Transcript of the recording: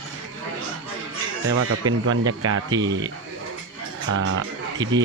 แต่ว่าก็เป็นบรรยากาศที่ดี